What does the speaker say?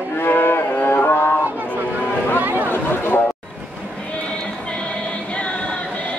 Lleva.